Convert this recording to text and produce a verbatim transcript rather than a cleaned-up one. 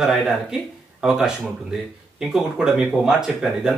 రాయడానికి అవకాశం ఉంటుంది. ఇంకొకటి కూడా మీకు మాట చెప్పాను, ఇదంతా.